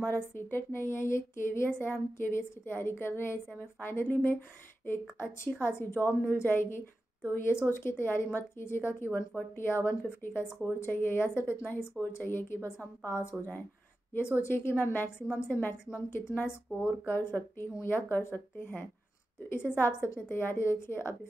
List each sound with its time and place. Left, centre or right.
0.0 s a woman's voice: left
11.6 s a woman's voice: left